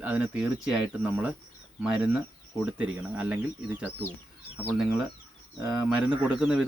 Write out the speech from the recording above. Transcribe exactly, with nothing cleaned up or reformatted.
അതിന് തീർച്ചയായിട്ടും നമ്മൾ മരുന്ന് കൊടുത്തിരിക്കണം, അല്ലെങ്കിൽ ഇത് ചത്തുപോകും. അപ്പോൾ നിങ്ങൾ മരുന്ന് കൊടുക്കുന്ന വിധം.